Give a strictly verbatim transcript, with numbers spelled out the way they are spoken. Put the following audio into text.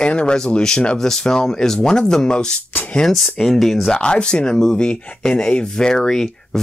And the resolution of this film is one of the most tense endings that I've seen in a movie in a very,